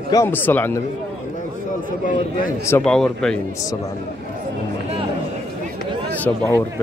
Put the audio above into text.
كم بالصلاة على النبي؟ 47. 47 بالصلاة على النبي. 47.